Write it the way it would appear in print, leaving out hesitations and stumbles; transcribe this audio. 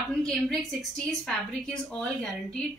Cotton cambric 60s, fabric is all guaranteed.